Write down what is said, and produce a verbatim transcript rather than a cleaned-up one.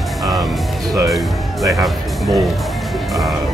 Um, so they have more uh,